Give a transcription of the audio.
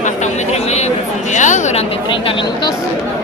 Hasta 1,5 metros de profundidad durante 30 minutos.